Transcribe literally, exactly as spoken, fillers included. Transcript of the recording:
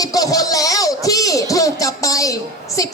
สิบกว่าคนแล้วที่ถูกจับไป สิบ